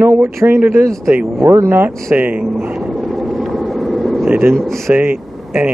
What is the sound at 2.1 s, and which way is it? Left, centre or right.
Speech, right.